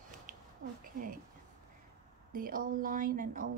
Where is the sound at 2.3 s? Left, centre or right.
Right.